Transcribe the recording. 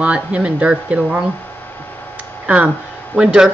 Lot. Him and Durf get along. When Durf